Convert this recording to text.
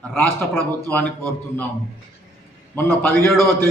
రాష్ట్ర ప్రభుత్వాన్ని కోరుతున్నాము. మొన్న 17వ తేదీ.